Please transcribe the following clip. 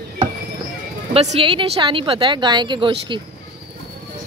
बस यही निशानी पता है गाय के गोश्त की।